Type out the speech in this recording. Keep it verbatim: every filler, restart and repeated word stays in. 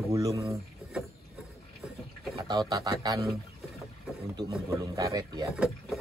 Gulung atau tatakan untuk menggulung karet ya.